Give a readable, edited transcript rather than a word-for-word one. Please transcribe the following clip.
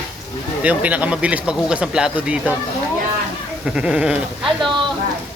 Ito yung pinakamabilis maghugas ng plato dito. Hello.